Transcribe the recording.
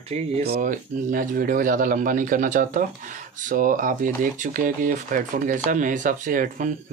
ये तो मैं आज वीडियो को ज़्यादा लंबा नहीं करना चाहता। सो आप ये देख चुके हैं कि ये हेडफोन कैसा है। मेरे हिसाब से हेडफोन।